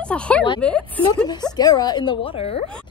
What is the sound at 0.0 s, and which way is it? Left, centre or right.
Speech, centre.